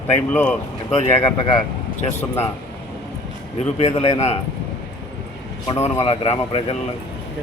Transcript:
టైంలో ఎంతో జాగ్రత్తగా చేస్తున్న నిరుపేదలైన కొండవనమల గ్రామ ప్రజలను.